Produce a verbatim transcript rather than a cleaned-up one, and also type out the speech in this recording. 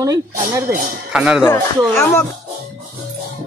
ଥାନାରେ ଦେବି। ଥାନାରେ ଦବ। ଆମ।